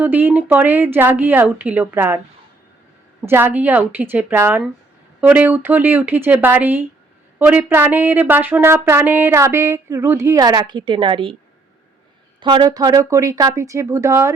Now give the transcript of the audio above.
দিন পরে জাগিয়া উঠিল প্রাণ, জাগিয়া উঠিছে প্রাণ, ওরে উথলি উঠিছে বাড়ি, ওরে প্রাণের বাসনা প্রাণের আবেগ রুধিয়া রাখিতে নারী। থর থর করি কাঁপিছে ভূধর।